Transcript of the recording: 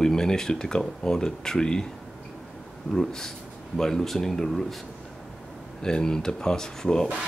We managed to take out all the three roots by loosening the roots, and the pus flow out.